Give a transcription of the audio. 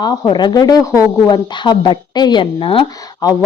ಆ ಹೊರಗಡೆ ಹೋಗುವಂತಹ ಬಟ್ಟೆಯನ್ನು.